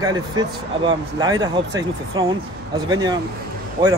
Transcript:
Geile Fits, aber leider hauptsächlich nur für Frauen. Also wenn ihr eure